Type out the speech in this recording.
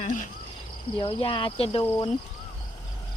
เดี๋ยวยาจะโดน